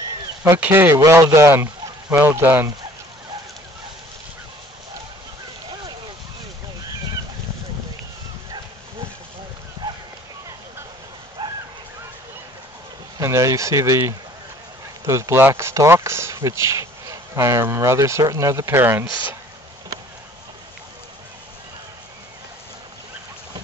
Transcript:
Okay, well done. Well done. And there you see those black stalks, which I am rather certain are the parents.